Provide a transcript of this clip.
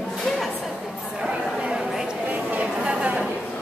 Yes, I think so. All right, thank you.